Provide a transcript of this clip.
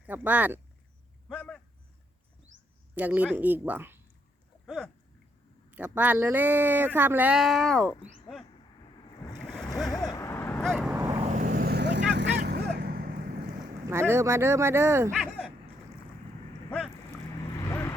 กลับบ้าน มามา อยากลินอีกบ่ เออ กลับบ้านเร็วๆค่ำแล้ว มาเฮ้ยเฮ้ยโอ้ยจับเฮ้ย มาเด้อมาเด้อมาเด้อ มา